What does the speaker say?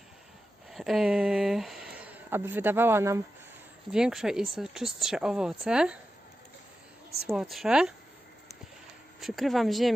Aby wydawała nam większe i soczystsze owoce, słodsze. Przykrywam ziemię.